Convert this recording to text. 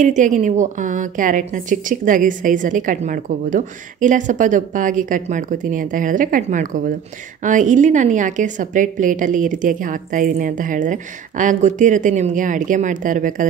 ಈ ರೀತಿಯಾಗಿ ನೀವು ಕ್ಯಾರೆಟ್ನ ಚಿಕ್ಕ ಚಿಕ್ಕದಾಗಿ ಸೈಜಲ್ಲಿ ಕಟ್ ಮಾಡ್ಕೋಬೋದು, ಇಲ್ಲ ಸ್ವಲ್ಪ ದಪ್ಪಾಗಿ ಕಟ್ ಮಾಡ್ಕೋತೀನಿ ಅಂತ ಹೇಳಿದ್ರೆ ಕಟ್ ಮಾಡ್ಕೋಬೋದು. ಇಲ್ಲಿ ನಾನು ಯಾಕೆ ಸಪ್ರೇಟ್ ಪ್ಲೇಟಲ್ಲಿ ಈ ರೀತಿಯಾಗಿ ಹಾಕ್ತಾಯಿದ್ದೀನಿ ಅಂತ ಹೇಳಿದ್ರೆ, ಗೊತ್ತಿರುತ್ತೆ ನಿಮಗೆ ಅಡುಗೆ ಮಾಡ್ತಾ ಇರಬೇಕಾದ್ರೆ.